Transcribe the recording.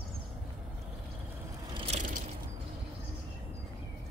(no speech)